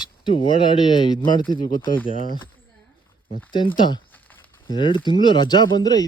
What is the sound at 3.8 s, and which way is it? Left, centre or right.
Speech, centre.